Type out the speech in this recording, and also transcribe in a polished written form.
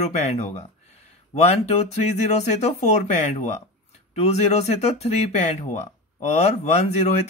पे एंड होगा। 1 2 3 0 से तो 4 पे एंड हुआ, 2 0 से तो 3 पे एंड हुआ और 1 0 है।